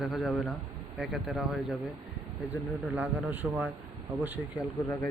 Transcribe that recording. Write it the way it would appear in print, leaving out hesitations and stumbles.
দেখা যাবে না, প্যাকাতেরা হয়ে যাবে। এই জন্য লাগানোর সময় অবশ্যই খেয়াল করে।